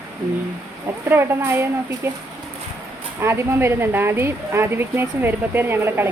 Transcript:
എത്ര പെട്ടെന്നായോ നോക്കിക്കേ. ആദ്യമം വരുന്നുണ്ട്. ആദി വിഘ്നേശും വരുമ്പോഴത്തേനും ഞങ്ങൾ.